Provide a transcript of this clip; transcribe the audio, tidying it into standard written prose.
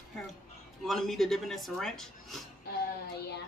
Here, you wanted me to dip in some ranch? Yeah.